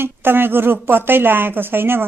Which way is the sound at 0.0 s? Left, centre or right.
Right.